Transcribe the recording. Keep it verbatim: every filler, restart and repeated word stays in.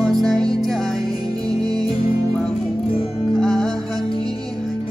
ใส่ใจ มาหูค่าฮักที่ให้